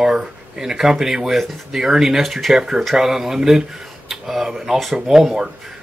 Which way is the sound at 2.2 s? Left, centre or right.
Centre.